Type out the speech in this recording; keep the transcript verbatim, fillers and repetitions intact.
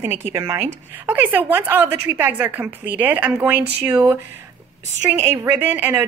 To keep in mind. Okay, so once all of the treat bags are completed, I'm going to string a ribbon and a